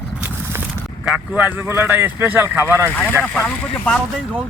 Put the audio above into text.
কাকু আজ বলে একটা স্পেশাল খাবার আনছি, চালু করে 12 দিন রোল।